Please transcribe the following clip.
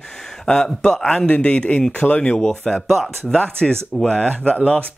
And indeed in colonial warfare. But that is where, that last